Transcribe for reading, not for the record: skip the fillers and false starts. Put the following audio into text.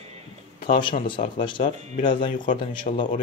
Tavşan Adası arkadaşlar. Birazdan yukarıdan inşallah oraya.